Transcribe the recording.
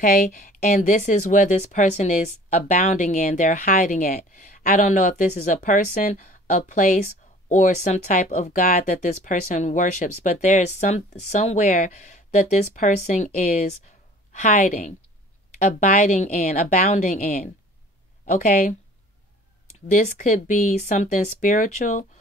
Okay, and this is where this person is abounding in, they're hiding at. I don't know if this is a person, a place, or some type of god that this person worships, but there is somewhere that this person is hiding, abiding in, abounding in. Okay, this could be something spiritual.